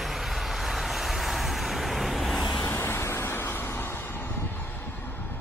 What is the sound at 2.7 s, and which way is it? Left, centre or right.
Vehicle, left.